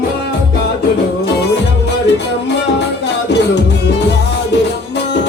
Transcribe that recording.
గాజులు ఎవరికమ్మా గాజులు? గాజులమ్మ.